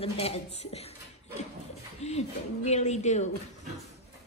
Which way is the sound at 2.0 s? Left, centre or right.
Left.